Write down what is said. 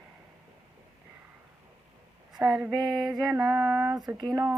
Survey జనా సుఖినో.